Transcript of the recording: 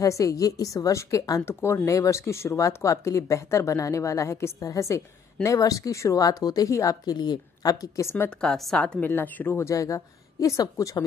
से ये इस वर्ष के अंत को और नए वर्ष की शुरुआत को आपके लिए बेहतर बनाने वाला है, किस तरह से नए वर्ष की शुरुआत होते ही आपके लिए आपकी किस्मत का साथ मिलना शुरू हो जाएगा, ये सब कुछ हम।